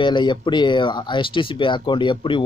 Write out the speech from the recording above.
எப்படி எஸ்டிசி பே அக்கௌண்ட் எப்படி.